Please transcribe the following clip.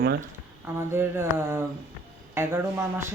মানে আমাদের 11 মাসের।